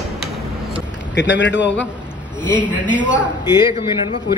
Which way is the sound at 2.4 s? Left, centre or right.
Centre.